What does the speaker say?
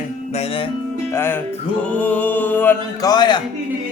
ไหนนะ ควรก้อยอะ